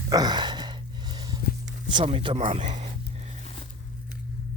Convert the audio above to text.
Ach, co my to mamy?